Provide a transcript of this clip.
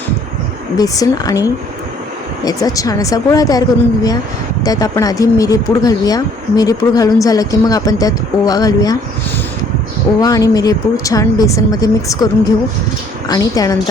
बेसन आणि याचा छान असा गोळा तयार करून घेऊया. त्यात आपण आधी मिरेपूड घालूया. मिरेपूड घालून झालं की मग आपण त्यात ओवा घालूया. ओवा आणि मिरेपूड छान बेसनमध्ये मिक्स करून घेऊ आणि त्यानंतर.